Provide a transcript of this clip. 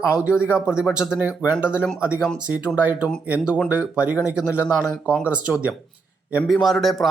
ഔദ്യോഗിക പ്രതിപക്ഷത്തിന് വേണ്ടതിലും അധികം സീറ്റുണ്ടായിട്ടും എന്തുകൊണ്ട് പരിഗണിക്കുന്നില്ലെന്നാണ് കോൺഗ്രസ് ചോദ്യം. എംപിമാരുടെ.